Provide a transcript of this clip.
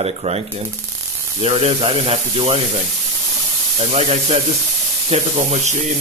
Crank, and there it is. I didn't have to do anything. And like I said, this typical machine.